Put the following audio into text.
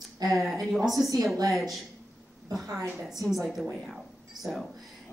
And you also see a ledge behind that seems like the way out. So.